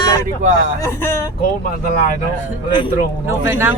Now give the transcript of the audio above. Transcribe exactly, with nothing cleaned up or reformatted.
เลยดีกว่า โค้งมันอันตรายเนาะเลยตรงเนาะ หนูไปนั่ง